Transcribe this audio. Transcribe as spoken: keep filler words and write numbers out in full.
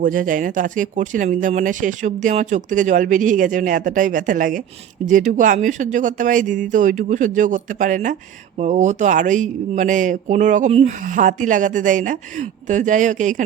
বোঝা যায় না। তো আজকে করছিলাম, কিন্তু মানে শেষ অবধি আমার চোখ থেকে জল বেরিয়ে গেছে, মানে এতটাই ব্যথা লাগে। যেটুকু আমিও সহ্য করতে পারি, দিদি তো ওইটুকু সহ্য করতে পারে না, ও তো আরোই মানে কোনো রকম হাতই লাগাতে দেয় না। তো যাই হোক, এইখানে।